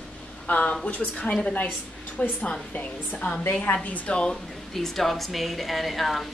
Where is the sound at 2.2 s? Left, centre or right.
Left.